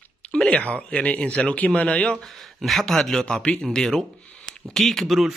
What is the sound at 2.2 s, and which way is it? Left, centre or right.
Speech, centre.